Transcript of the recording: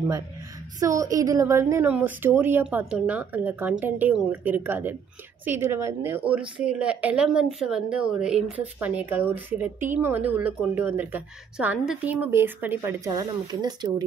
மாதிரி. ஸோ இதில் வந்து நம்ம ஸ்டோரியாக பார்த்தோன்னா அந்த கண்டென்ட்டே உங்களுக்கு இருக்காது. ஸோ இதில் வந்து ஒரு சில எலமெண்ட்ஸை வந்து ஒரு இன்சர்ட் பண்ணியிருக்காரு, ஒரு சில தீமை வந்து உள்ளே கொண்டு வந்திருக்காரு. ஸோ அந்த தீமை பேஸ் பண்ணி படித்தா தான் நமக்கு இந்த ஸ்டோரி.